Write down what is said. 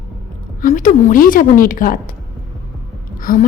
আমি তো মরেই যাব নির্ঘাত। আমার।